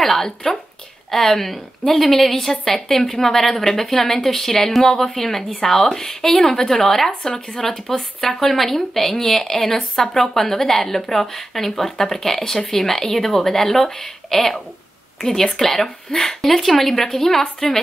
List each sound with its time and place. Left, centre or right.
0.0 s speech: centre
16.4 s speech: centre